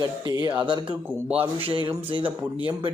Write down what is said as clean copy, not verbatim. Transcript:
கட்டி அதற்கு கும்பாபிஷேகம் செய்த புண்ணியம்.